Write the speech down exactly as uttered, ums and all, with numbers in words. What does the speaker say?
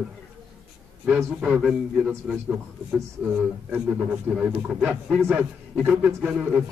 Wäre super, wenn wir das vielleicht noch bis äh, Ende noch auf die Reihe bekommen. Ja, wie gesagt, ihr könnt jetzt gerne äh,